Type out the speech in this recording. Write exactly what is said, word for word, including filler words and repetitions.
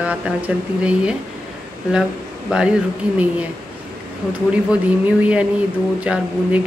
लगातार चलती रही है, मतलब बारिश रुकी नहीं है, तो थोड़ी बहुत धीमी हुई है, नहीं दो चार बूंदें।